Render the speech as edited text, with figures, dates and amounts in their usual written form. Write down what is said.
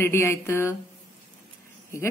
Ready ಆಯ್ತು. ಈಗ.